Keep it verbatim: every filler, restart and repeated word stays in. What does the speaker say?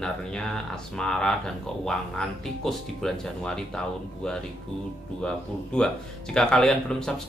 Sebenarnya asmara dan keuangan tikus di bulan Januari tahun dua ribu dua puluh dua. Jika kalian belum subscribe,